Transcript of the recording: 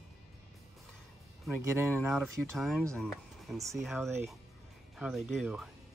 I'm gonna get in and out a few times and see how they do.